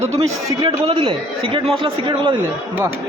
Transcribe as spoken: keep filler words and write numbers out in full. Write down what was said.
তো তুমি সিক্রেট বলে দিলে, সিক্রেট মশলা সিক্রেট বলে দিলে, বাহ।